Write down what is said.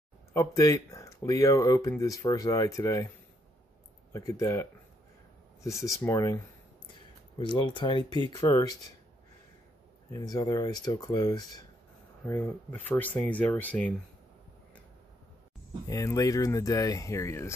Update, Leo opened his first eye today. Look at that. Just this morning. It was a little tiny peek first, and his other eye is still closed. The first thing he's ever seen. And later in the day, here he is.